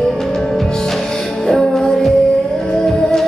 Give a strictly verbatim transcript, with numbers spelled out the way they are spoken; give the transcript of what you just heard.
Then what is?